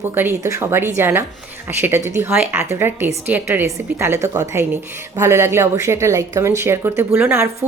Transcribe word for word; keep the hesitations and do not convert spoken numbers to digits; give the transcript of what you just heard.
উপকারী, এ তো সবারই জানা। আর সেটা যদি হয় এতটা টেস্টি একটা রেসিপি, তাহলে তো কথাই নেই। ভালো লাগলে অবশ্যই একটা like, comment, share করতে ভুলো না। আর।